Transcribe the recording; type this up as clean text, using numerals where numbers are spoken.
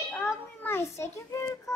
Probably my second favorite color.